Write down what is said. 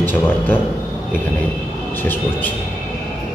বার্তা এখানে শেষ করছি।